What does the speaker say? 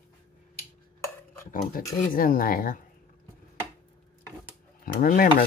I'm going to put these in there. And remember,